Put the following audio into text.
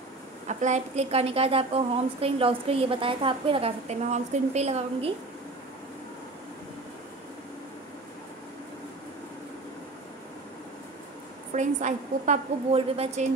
Apply पे click करने के बाद आपको home screen, lock screen ये बताया था आपको, लगा सकते हैं। मैं होम स्क्रीन पे लगाऊंगी। Friends, I hope आपको वॉलपेपर चेंज।